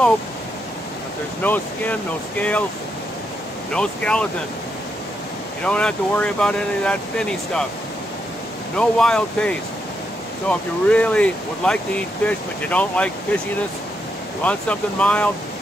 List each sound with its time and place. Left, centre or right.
1.4 s speech: centre
3.7 s speech: centre
5.6 s speech: centre
8.7 s speech: centre
14.4 s speech: centre